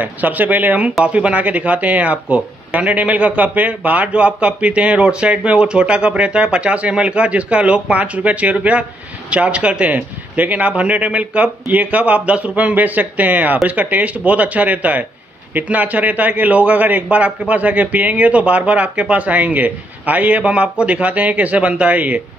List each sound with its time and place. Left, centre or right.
0.0 s speech: right